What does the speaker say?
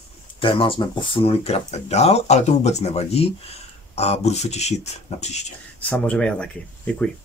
Téma jsme posunuli krapet dál, ale to vůbec nevadí a budu se těšit na příště. Samozřejmě já taky. Děkuji.